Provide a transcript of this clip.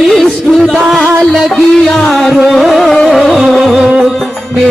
इश्क दा लगिया रोग।